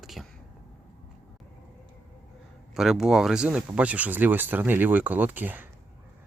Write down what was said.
Перебував резину і побачив, що з лівої сторони лівої колодки.